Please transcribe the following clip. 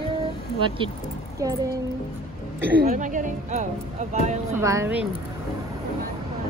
What you Getting? What am I getting? Oh, a violin. Violin.